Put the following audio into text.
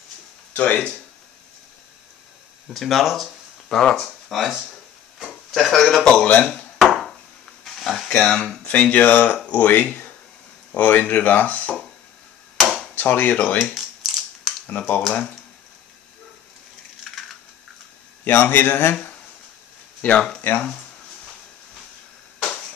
Dweud. Ti'n barod? Barod. Oes. Dechrau gyda bowlen ac ffeindio wy o unrhyw fath. Torri'r wy yn y bowlen. Iawn hyd yn hyn? Iawn. Iawn.